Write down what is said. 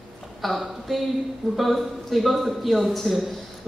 They both appealed to